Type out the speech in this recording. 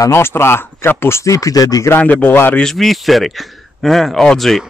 La nostra capostipite di grande Bovari svizzeri, oggi.